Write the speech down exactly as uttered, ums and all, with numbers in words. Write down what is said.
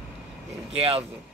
And Gaza.